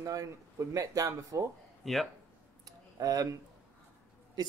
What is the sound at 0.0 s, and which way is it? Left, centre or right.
Speech, right.